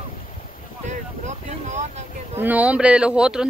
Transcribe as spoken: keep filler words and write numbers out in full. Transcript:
No, hombre, de los otros.